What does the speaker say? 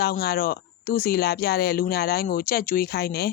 သောင်းကတော့သူ့ဆီလာပြတဲ့လူနာတိုင်းကိုကြက်ကျွေးခိုင်းတယ်။